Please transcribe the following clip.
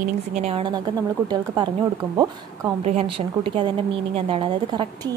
Meanings ഇങ്ങനെയാണെന്നൊക്കെ നമ്മൾ കുട്ടികൾക്ക് പറഞ്ഞു കൊടുക്കുമ്പോൾ കോംപ്രിഹെൻഷൻ, കുട്ടിക്ക് അതിന്റെ മീനിങ് എന്താണ്, അതായത് കറക്റ്റ്.